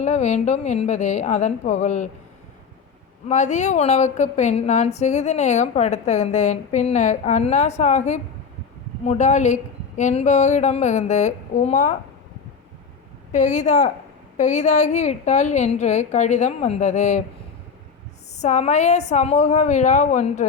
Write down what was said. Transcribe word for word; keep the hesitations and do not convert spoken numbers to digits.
வேண்டும் என்பதே அதன் பொருள். மதிய உணவுக்குப் பின் நான் சிறிது நேரம் படுத்திருந்தேன். பின்னர் அண்ணாசாஹிப் முடாலிக் என்பவரிடமிருந்து உமா பெரிதா பெரிதாகிவிட்டாள் என்று கடிதம் வந்தது. சமய சமூக விழா ஒன்று.